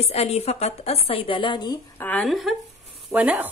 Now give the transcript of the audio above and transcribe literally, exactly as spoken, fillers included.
اسألي فقط الصيدلاني عنه. ونأخذ.